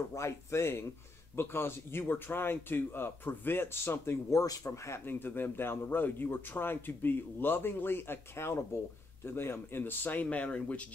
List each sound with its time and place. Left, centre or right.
0.1 s speech: left
4.6 s speech: left
5.0 s speech: left
10.3 s speech: left